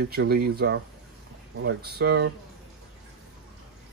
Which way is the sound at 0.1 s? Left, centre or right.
Right.